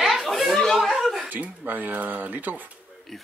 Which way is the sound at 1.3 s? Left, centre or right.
Right.